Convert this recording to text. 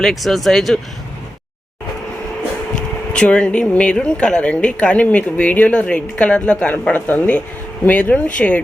XL size. చూడండి, maroon colour అండి, కానీ మీకు వీడియోలో రెడ్ కలర్లో కనపడుతుంది. Maroon shade.